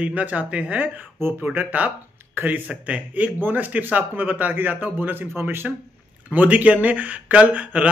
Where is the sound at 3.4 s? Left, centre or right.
Right.